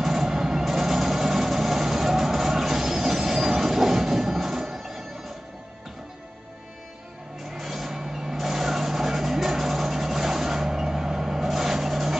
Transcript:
(no speech)